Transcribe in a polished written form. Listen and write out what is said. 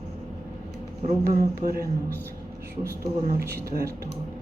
Робимо перенос 6.04.